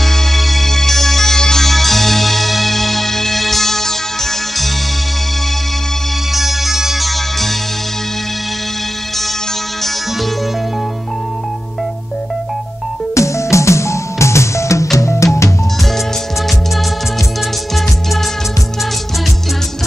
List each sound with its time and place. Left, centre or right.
0.0 s music: centre
6.3 s music: centre
13.1 s music: left